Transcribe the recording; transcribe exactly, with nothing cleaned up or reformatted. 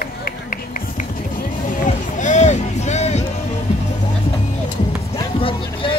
Hey, Jay.